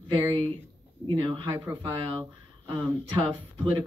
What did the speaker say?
Very, high profile, tough political.